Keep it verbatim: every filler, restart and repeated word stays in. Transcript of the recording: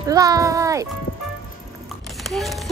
うわーい。